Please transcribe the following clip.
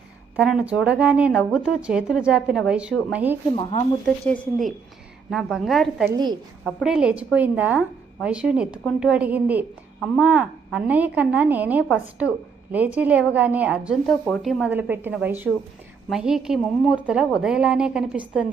తనను చూడగానే నవ్వుతూ చేతులు జాపిన వైషు మహీకి మహాముద్దొచ్చేసింది. నా బంగారు తల్లి అప్పుడే లేచిపోయిందా? వైషుని ఎత్తుకుంటూ అడిగింది. అమ్మా, అన్నయ్య కన్నా నేనే ఫస్ట్. లేచి లేవగానే అర్జున్తో పోటీ మొదలుపెట్టిన వైషు మహీకి ముమ్మూర్తుల ఉదయలానే కనిపిస్తుంది.